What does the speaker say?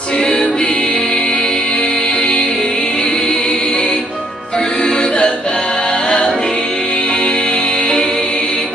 To me through the valley.